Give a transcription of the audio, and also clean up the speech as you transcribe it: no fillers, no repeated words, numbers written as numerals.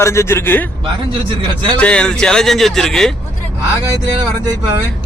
வரைஞ்சு வச்சிருக்கு. வரைஞ்சு வச்சிருக்கா? சரி, எனக்கு சிலை செஞ்சு வச்சிருக்கு. ஆகாயத்திலே வரைஞ்சு வைப்பாவே.